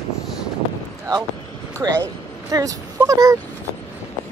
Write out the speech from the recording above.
Oh, great. There's water.